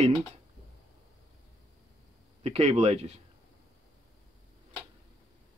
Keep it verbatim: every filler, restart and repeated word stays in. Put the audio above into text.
The cable edges.